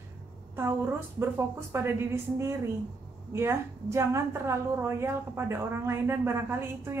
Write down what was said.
Taurus, berfokus pada diri sendiri ya, jangan terlalu royal kepada orang lain, dan barangkali itu.